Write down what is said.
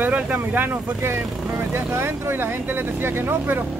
Pedro Altamirano fue que me metí hasta adentro y la gente les decía que no, pero